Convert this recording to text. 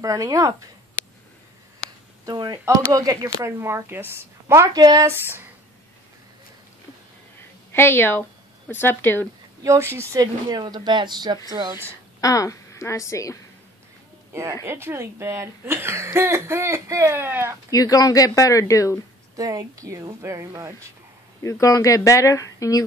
Burning up. Don't worry, I'll go get your friend Marcus. Marcus! Hey, yo. What's up, dude? Yoshi's sitting here with a bad strep throat. Oh, I see. Yeah, it's really bad. You're gonna get better, dude. Thank you very much. You're gonna get better, and you're